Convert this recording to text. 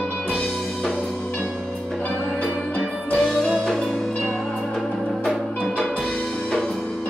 I am falling down.